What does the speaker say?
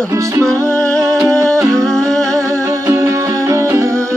Smile.